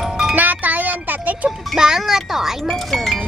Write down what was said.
Nah, tangan Teteh cepet banget, toh Aing mah pelan.